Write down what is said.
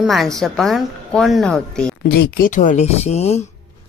माणसं पण कोण नव्हती, जी की थोडीशी.